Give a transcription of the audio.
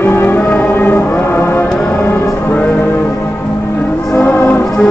Zions praise and songs.